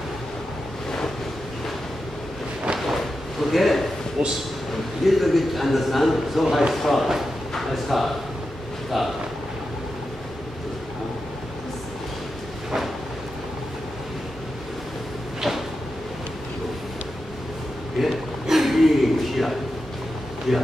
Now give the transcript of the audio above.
Okay? Little bit understand. So I start. I start. Start. Okay? Here. Here.